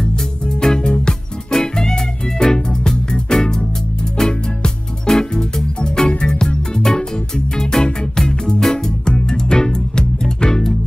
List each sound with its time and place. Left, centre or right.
0.6 s music: centre
8.5 s music: centre
9.0 s music: left